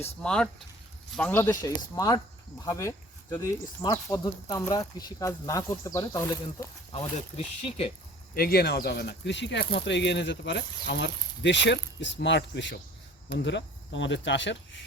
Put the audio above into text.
Smart বাংলাদেশে স্মার্টভাবে যদি smart পদ্ধতিতে আমরা কৃষিকাজ না করতে পারি, তাহলে কিন্তু আমাদের কৃষিকে এগিয়ে নেওয়া যাবে না। কৃষিকে একমাত্র এগিয়ে নিয়ে যেতে পারে আমার দেশের স্মার্ট কৃষক। বন্ধুরা, তোমাদের চাষের।